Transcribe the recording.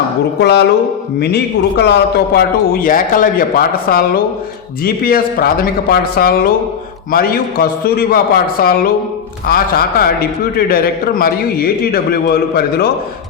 గురుకులాలు, మినీ గురుకులాలతో పాటు ఏకలవ్య పాఠశాలలు, జీపీఎస్ ప్రాథమిక పాఠశాలలు మరియు కస్తూరిబా పాఠశాలలు ఆ శాఖ డిప్యూటీ డైరెక్టర్ మరియు ఏటీడబ్ల్యూఓలు పరిధిలో.